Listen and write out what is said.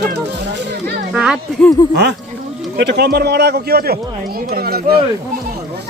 हात। त्यो कम्मरमा अडाएको के हो त्यो?